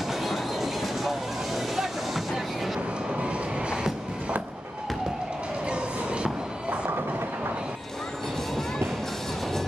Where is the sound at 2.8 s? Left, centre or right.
Right.